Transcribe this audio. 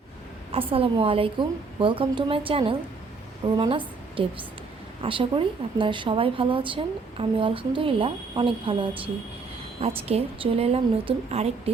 আসসালামু আলাইকুম, welcome to my channel Rumana's tips. আশা করি আপনারা সবাই ভালো আছেন। আমি আলহামদুলিল্লাহ অনেক ভালো আছি। আজকে চলে এলাম নতুন আরেকটি।